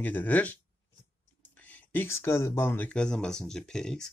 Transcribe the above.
Dengededir. X gaz, balondaki gazın basıncı Px.